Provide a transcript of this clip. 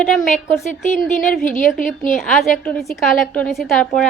এটা মেক করছি 3 দিনের ভিডিও ক্লিপ নিয়ে। আজ একটু নিছি, কাল একটু নিছি, তারপরে।